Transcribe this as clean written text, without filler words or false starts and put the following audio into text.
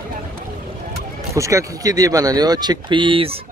ফুচকা কি কি দিয়ে বানানি? ও চিকপিস।